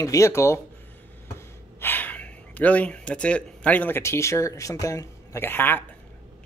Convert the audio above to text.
Vehicle. Really? That's it? Not even like a t-shirt or something? Like a hat?